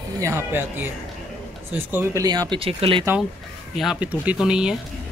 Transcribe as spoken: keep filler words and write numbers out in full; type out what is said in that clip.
यहाँ पे आती है। सो इसको भी पहले यहाँ पे चेक कर लेता हूँ, यहाँ पे टूटी तो नहीं है।